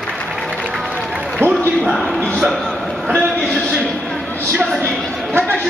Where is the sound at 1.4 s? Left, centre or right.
Right.